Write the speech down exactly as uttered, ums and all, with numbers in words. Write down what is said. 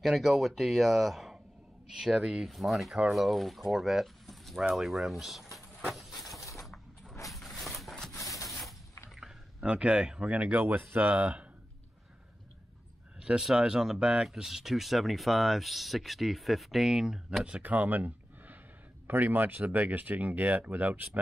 Gonna go with the uh, Chevy Monte Carlo Corvette rally rims. Okay, we're gonna go with uh, this size on the back. This is two seventy-five sixty fifteen. That's a common, pretty much the biggest you can get without spending.